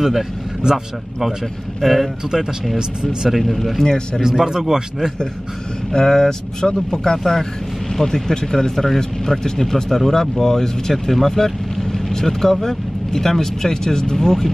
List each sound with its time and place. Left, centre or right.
0.7 s speech: right
1.8 s speech: centre
3.3 s speech: centre
3.8 s speech: left
4.2 s speech: centre
5.9 s speech: centre